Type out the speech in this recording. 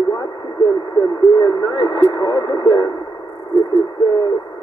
Watch against them day and night because of them. This is.